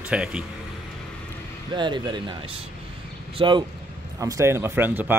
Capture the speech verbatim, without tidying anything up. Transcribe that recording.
Turkey. Very, very nice. So, I'm staying at my friend's apartment.